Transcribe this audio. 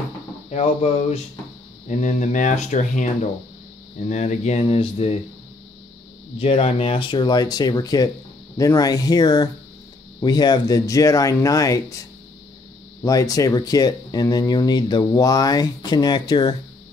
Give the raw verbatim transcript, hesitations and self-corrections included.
Elbows, and then the master handle. And that again is the Jedi Master lightsaber kit. Then right here we have the Jedi Knight lightsaber kit, and then you'll need the Y connector.